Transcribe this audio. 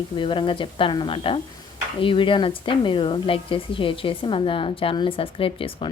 మీకు వివరంగా చెప్తానన్నమాట. ఈ వీడియో నచ్చితే మీరు లైక్ చేసి, షేర్ చేసి మన ఛానల్ని సబ్స్క్రైబ్ చేసుకోండి.